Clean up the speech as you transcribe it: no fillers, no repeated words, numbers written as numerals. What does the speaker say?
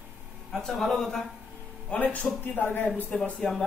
আচ্ছা ভালো কথা, অনেক শক্তি তার গায়ে বুঝতে পারছি আমরা।